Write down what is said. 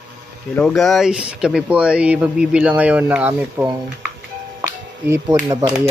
Hello guys, kami po ay magbibilang ngayon ng aming pong ipon na barya.